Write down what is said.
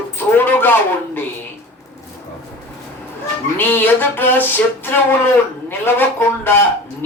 తోడుగా ఉండి నీ ఎదుట శత్రువులు నిలవకుండా.